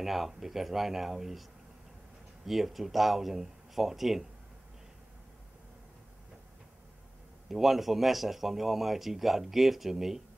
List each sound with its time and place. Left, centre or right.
0.0 s speech: centre
2.4 s speech: centre
7.4 s speech: centre